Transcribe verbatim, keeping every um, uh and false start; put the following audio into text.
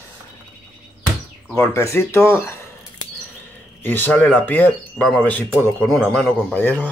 Golpecito. Y sale la piel. Vamos a ver si puedo con una mano, compañero.